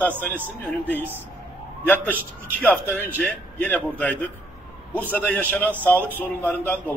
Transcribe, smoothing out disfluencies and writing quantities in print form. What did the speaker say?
Hastanesi'nin önündeyiz. Yaklaşık 2 hafta önce yine buradaydık. Bursa'da yaşanan sağlık sorunlarından dolayı.